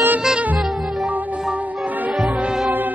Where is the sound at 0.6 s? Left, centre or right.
Centre.